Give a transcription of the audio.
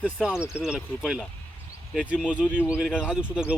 ते 6,000 खर्च झाला खुरपायला, याची मजुरी वगैरे, कारण अजून सुद्धा.